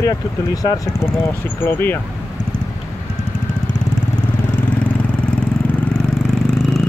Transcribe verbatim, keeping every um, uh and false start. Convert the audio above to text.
Que utilizarse como ciclovía.